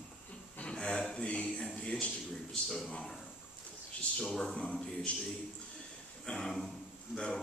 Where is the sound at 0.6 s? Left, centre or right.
Left.